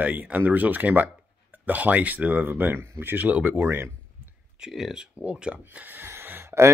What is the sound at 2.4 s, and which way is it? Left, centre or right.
Speech, right.